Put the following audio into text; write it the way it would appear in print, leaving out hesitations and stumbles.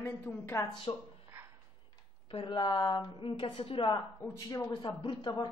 Un cazzo. Per la incazzatura uccidiamo questa brutta porca.